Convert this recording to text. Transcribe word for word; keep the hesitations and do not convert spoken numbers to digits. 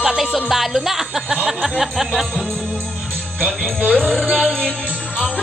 Patay sundalo na. Kanimo rangit.